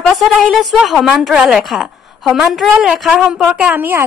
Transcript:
পাছত আহিলে চোৱা সমান্তৰাল ৰেখা। সমান্তৰাল ৰেখাৰ সম্পৰ্কে আমি।